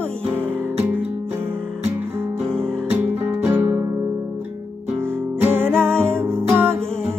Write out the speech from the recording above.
Yeah. And I forget.